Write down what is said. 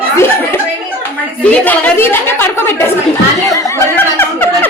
సీతకే పడుకోబెట్టేసుకున్నా.